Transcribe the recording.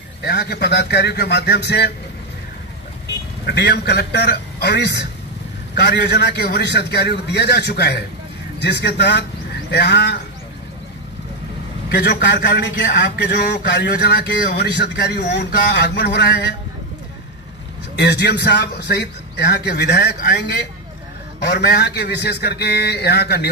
यहाँ के पदाधिकारियों के माध्यम से डीएम, कलेक्टर और इस कार्य योजना के वरिष्ठ अधिकारियों को दिया जा चुका है, जिसके तहत यहाँ के जो कार्यकारिणी के आपके जो कार्य योजना के वरिष्ठ अधिकारी उनका आगमन हो रहा है। एसडीएम साहब सहित यहाँ के विधायक आएंगे और मैं यहाँ के विशेष करके यहाँ का।